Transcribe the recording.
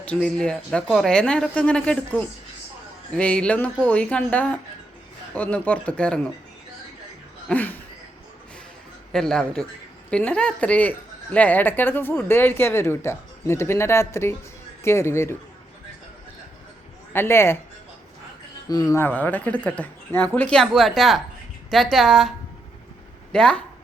പറ്റണില്ല. ഇതാ കുറേ നേരമൊക്കെ ഇങ്ങനെ കിടക്കും. വെയിലൊന്ന് പോയി കണ്ടാൽ ഒന്ന് പുറത്തേക്ക് ഇറങ്ങും എല്ലാവരും. പിന്നെ രാത്രി അല്ലേ ഇടയ്ക്കിടയ്ക്ക് ഫുഡ് കഴിക്കാൻ വരും കേട്ടോ. എന്നിട്ട് പിന്നെ രാത്രി കയറി വരും അല്ലേ? അവ അവിടെ കിടക്കട്ടെ, ഞാൻ കുളിക്കാൻ പോവാട്ടാ. ടാറ്റാ. ഡാ.